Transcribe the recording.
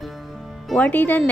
What is the